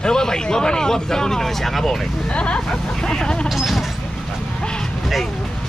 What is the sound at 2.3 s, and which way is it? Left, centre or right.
Speech, left.